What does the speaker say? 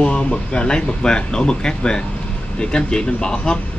Mực lấy mực về, đổi mực khác về thì các anh chị nên bỏ hết.